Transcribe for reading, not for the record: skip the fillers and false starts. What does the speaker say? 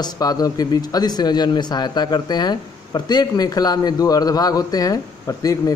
पादों के बीच अधिसंयोजन में सहायता करते हैं। प्रत्येक मेखला में दो अर्धभाग होते हैं। प्रत्येक।